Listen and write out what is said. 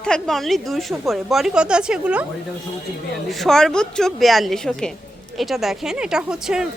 থাকবে অনলি 200 করে। বডি কত আছে এগুলো? সর্বোচ্চ 42। ওকে, এটা দেখেন, এটা হচ্ছে।